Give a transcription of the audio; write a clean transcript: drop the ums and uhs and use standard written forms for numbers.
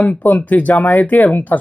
পন্থী জামায়াতি এবং তার।